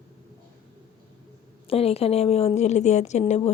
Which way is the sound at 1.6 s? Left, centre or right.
Left.